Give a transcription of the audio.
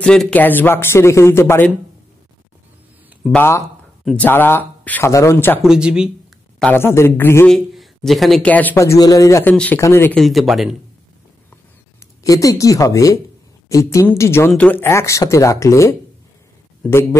Cash বাক্সে রেখে দিতে পারেন, বা যারা সাধারণ চাকুরিজীবী তারা তাদের গৃহে যেখানে ক্যাশ বা জুয়েলারি রাখেন সেখানে রেখে দিতে পারেন। এতে কি হবে, এই তিনটি যন্ত্র একসাথে রাখলে দেখবেন।